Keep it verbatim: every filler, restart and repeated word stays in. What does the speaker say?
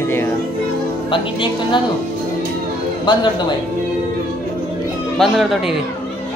देगा। बाकी देख तो ना तू, बंद कर दो भाई, बंद कर दो टीवी।